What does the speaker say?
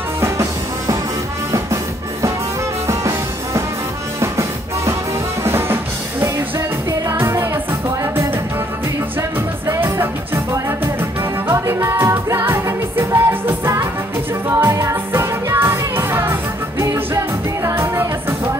Ližem ti rane, ja sam tvoja bebe, bit ćemo zvezda, bit ću tvoja bebe. Vodi me u kraj, kad nisi već do sad, bit ću tvoja signorina. Ližem ti rane, ja sam tvoja.